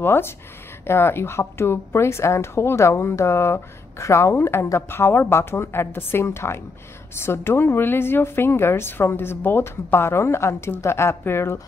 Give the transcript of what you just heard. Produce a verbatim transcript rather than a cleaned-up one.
Watch, uh, you have to press and hold down the crown and the power button at the same time. So don't release your fingers from this both button until the Apple.